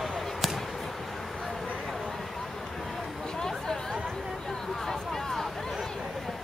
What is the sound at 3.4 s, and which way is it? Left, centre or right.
Chatter, centre.